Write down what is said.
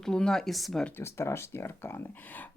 Луна і смертю, страшні аркани.